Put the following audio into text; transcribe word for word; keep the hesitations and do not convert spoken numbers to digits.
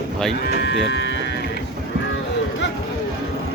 ভাইদের।